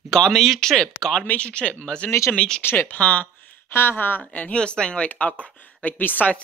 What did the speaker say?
God made you trip. God made you trip. Mother Nature made you trip, huh? Ha ha. And he was laying like besides.